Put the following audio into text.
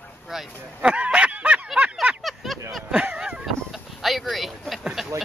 Right. I agree.